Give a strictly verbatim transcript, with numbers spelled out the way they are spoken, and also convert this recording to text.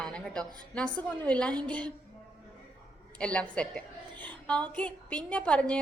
സാധനം കേട്ടോ. അസുഖമൊന്നുമില്ല എങ്കിൽ എല്ലാം സെറ്റ്. ഓക്കെ, പിന്നെ പറഞ്ഞ.